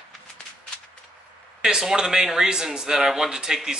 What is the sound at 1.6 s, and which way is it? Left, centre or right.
Speech, centre.